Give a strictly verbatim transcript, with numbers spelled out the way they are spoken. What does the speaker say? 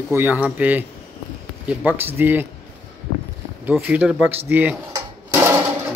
को यहाँ पे ये बक्स दिए, दो फीडर बक्स दिए।